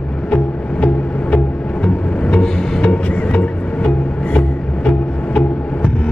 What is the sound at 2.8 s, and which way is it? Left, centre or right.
Music, left.